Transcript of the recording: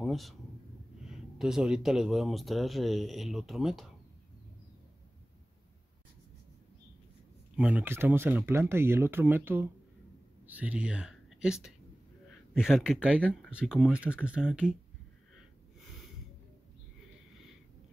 Con eso. Entonces ahorita les voy a mostrar el otro método. Bueno, aquí estamos en la planta y el otro método sería este. Dejar que caigan, así como estas que están aquí.